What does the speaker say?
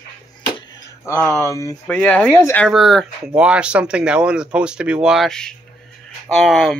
But yeah, have you guys ever washed something that wasn't supposed to be washed?